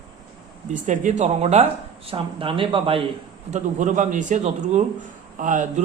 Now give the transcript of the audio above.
বিস্তার কি? তরঙ্গটা ডানে বা বাইয়ে, অর্থাৎ উপরে বা নিচে যতটুকু।